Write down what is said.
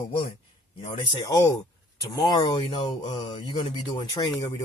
Willing. You know, they say, oh, tomorrow, you know, you're going to be doing training, you're going to be